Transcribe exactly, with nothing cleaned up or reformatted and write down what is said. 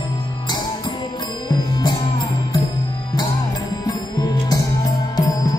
Hare Krishna, Hare Krishna.